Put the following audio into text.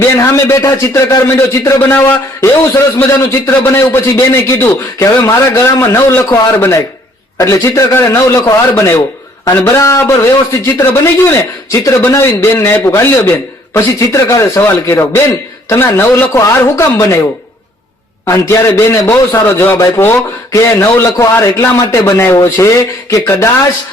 બેન સામે બેઠા, ચિત્રકાર માંડ્યો ચિત્ર બનાવવા. એવું સરસ મજાનું ચિત્ર બનાવ્યું. પછી બેને કીધું કે હવે મારા ગળામાં 9 લખો હાર બનાવ્યો. એટલે ચિત્રકારે 9 લખો હાર બનાવ્યો અને બરાબર વ્યવસ્થિત ચિત્ર બની ગયું ને, ચિત્ર બનાવીને બેનને આપ્યું, હાલ્યો બેન. પછી ચિત્રકારે સવાલ કર્યો, બેન તમે આ 9 લખો હાર હું કામ બનાવ્યો? અને ત્યારે બેને બહુ સારો જવાબ આપ્યો કે 9 લખો હાર એટલા માટે બનાવ્યો છે કે કદાચ